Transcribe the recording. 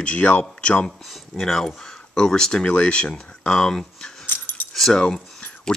Yelp, jump, you know, overstimulation. So what